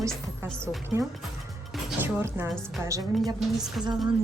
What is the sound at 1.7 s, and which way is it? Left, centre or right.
Speech, centre.